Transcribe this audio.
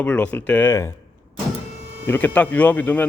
넣었을 때 이렇게 딱 유압이 넣으면.